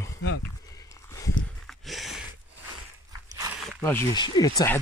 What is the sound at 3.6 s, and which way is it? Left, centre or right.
Speech, centre.